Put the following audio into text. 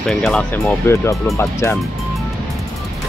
Bengkel AC mobil 24 jam.